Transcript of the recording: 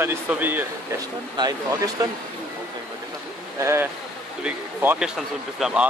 Nicht so wie gestern, nein, vorgestern. So wie vorgestern so ein bisschen am Arsch.